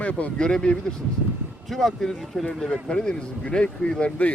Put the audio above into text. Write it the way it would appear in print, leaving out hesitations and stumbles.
Yapalım, göremeyebilirsiniz. Tüm Akdeniz ülkelerinde ve Karadeniz'in güney kıyılarında.